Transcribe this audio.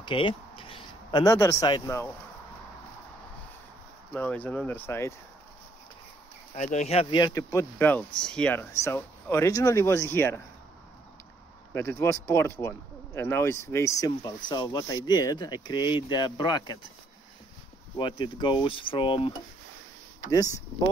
Okay, another side now. Now is another side. I don't have where to put belts here. So originally was here, but it was port one, and now it's very simple. So what I did, I created a bracket. What it goes from this.